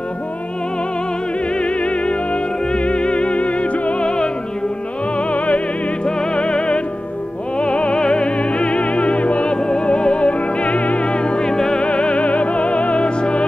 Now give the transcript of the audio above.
Holy region united, I leave a warning we never shall.